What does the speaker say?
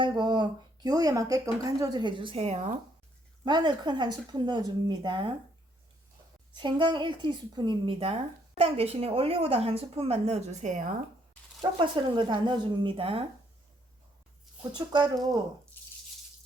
말고 기호에 맞게끔 간 조절해 주세요. 마늘 큰 한 스푼 넣어줍니다. 생강 1티스푼입니다. 설탕 대신에 올리고당 한 스푼만 넣어주세요. 쪽파 썰은 거 다 넣어줍니다. 고춧가루.